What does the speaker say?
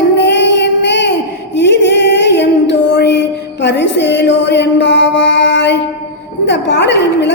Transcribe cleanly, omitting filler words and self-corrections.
என்னே என்னே இதே எம் தோழி பரிசேலோர் என்பாவாய். இந்த பாடலின்